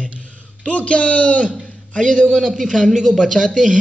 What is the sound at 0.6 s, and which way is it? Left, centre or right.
Speech, left.